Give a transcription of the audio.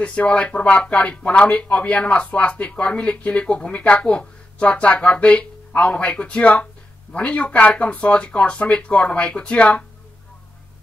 सेवालाई प्रभावकारी बनाउने अभियानमा स्वास्थ्य कर्मीले खेलेको भूमिकाको चर्चा गर्दै आउनुभएको थियो भने यो कार्यक्रम सहजीकरण समेत गर्नुभएको थियो।